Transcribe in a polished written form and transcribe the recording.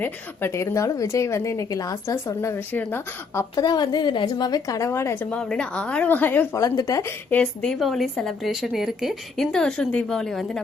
But இருந்தாலும் விஜய் வந்து இன்னைக்கு லாஸ்ட்டாக சொன்ன விஷயம் தான். அப்பதான் வந்து இது நிஜமாவே கனவா நிஜமா அப்படின்னு ஆழவாய பொழந்துட்டேன். எஸ், தீபாவளி செலிப்ரேஷன் இருக்கு. இந்த வருஷம் தீபாவளி வந்து.